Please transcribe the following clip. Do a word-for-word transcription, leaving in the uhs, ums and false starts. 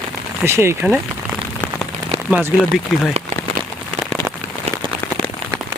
এসে এখানে মাছগুলো বিক্রি হয়।